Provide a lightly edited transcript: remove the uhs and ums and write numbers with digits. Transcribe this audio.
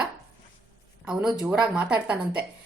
ಅವನು ಜೋರಾಗಿ ಮಾತಾಡ್ತಾನಂತೆ.